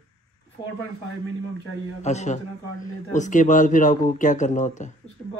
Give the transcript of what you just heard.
4.5 minimum चाहिए, अगर वो इतना कार्ड लेता है। उसके बाद फिर आपको क्या करना होता है? उसके बाद।